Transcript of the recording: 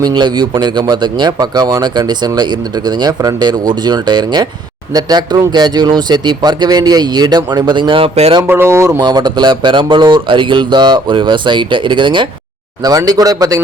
ஜூமிங்கில் view பண்ணியிருக்கேன் பார்த்துக்குங்க. பக்காவான கண்டிஷனில் இருந்துட்டு இருக்குதுங்க. Front tyre original டயருங்க. இந்த டிராக்டரும் கேஜுவலும் சேர்த்து பார்க்க வேண்டிய இடம் அப்படின்னு பார்த்தீங்கன்னா பெரம்பலூர் மாவட்டத்தில் பெரம்பலூர் அருகில் தான் ஒரு விவசாயிட்ட இருக்குதுங்க. இந்த வண்டி கூட பார்த்தீங்கன்னா.